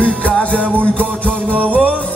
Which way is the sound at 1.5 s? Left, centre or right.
Right.